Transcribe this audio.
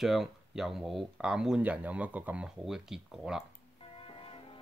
章，有冇亞捫人有冇一個咁好嘅結果啦。